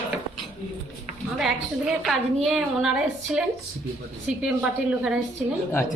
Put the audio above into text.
আমরা 100 দিনের কাজ নিয়ে ওনারা এসেছিলেন, সিপিএম পার্টির লোকেরা এসেছিলেন। আচ্ছা।